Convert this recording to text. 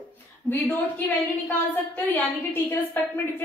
V dot की value निकाल सकते हो, यानी कि टी के रिस्पेक्ट में।